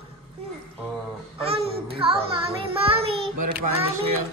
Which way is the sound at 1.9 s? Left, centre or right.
Centre.